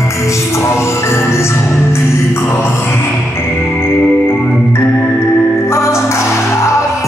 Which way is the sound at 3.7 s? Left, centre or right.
Left.